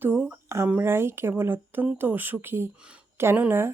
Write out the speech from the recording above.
কিন্তু আমরাই কেবল অত্যন্ত অসুখী, কেননা।